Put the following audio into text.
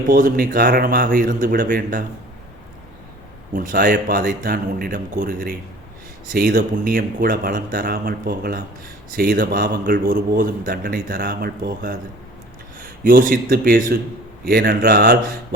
எப்போதும் நீ காரணமாக இருந்து விட வேண்டாம். உன் சாயப்பாதைத்தான் உன்னிடம் கூறுகிறேன். செய்த புண்ணியம் கூட பலன் தராமல் போகலாம். செய்த பாவங்கள் ஒருபோதும் தண்டனை தராமல் போகாது. யோசித்து பேசு. ஏனென்றால்.